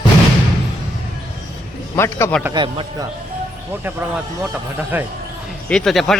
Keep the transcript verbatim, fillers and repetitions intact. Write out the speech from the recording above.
मटका फटाका आहे, मटका. मोठ्या प्रमाणात मोठा फटाका आहे इथं त्या फटाका.